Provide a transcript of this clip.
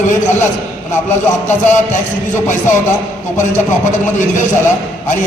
वेळ खाल्लाच, पण आपला जो हक्काचा टॅक्स रुपी जो पैसा होता तोपर्यंतच्या प्रॉपर्टीमध्ये इन्व्हेस्ट झाला आणि.